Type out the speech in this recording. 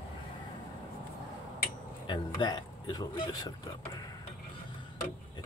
And that is what we just hooked up.